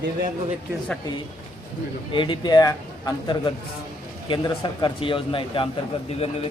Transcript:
दिव्यांग व्यक्तींसाठी ADP अंतर्गत केंद्र सरकारची योजना आहे, त्या अंतर्गत दिव्यांग.